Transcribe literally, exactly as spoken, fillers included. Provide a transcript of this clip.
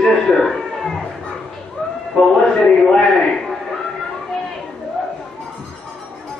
Sister, Felicity Lanning.